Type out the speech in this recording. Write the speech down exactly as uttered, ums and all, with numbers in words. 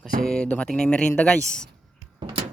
Kasi dumating na yung merienda, guys.